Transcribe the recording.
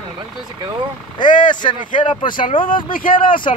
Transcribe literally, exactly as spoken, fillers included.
En el rancho se quedó. Ese, mijera, pues saludos, mijera.